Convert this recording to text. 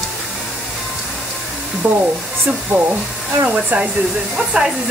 Bowl, soup bowl. I don't know what size this is. What size is